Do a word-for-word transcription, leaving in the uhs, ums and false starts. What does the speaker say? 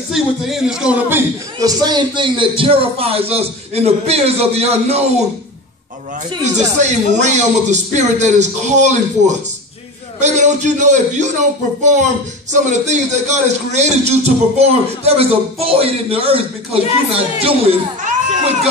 See what the end is gonna be. The same thing that terrifies us in the fears of the unknown All right. is the same realm of the spirit that is calling for us. Baby, don't you know if you don't perform some of the things that God has created you to perform, there is a void in the earth because you're not doing what God